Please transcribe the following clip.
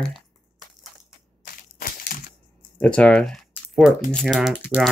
It's our fourth. Here we are.